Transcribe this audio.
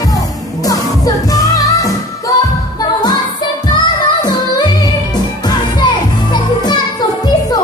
Go, now I said follow the lead. I said,